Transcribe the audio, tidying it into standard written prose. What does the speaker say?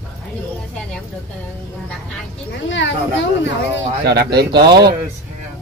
Nhưng xe này không được, mình đặt hai chiếc. Sao đặt được cô?